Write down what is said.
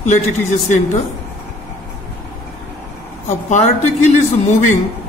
Let it is a center. A particle is moving.